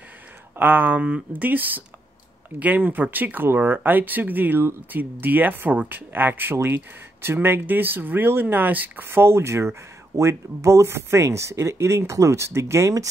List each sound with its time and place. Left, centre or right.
0.6 s speech: right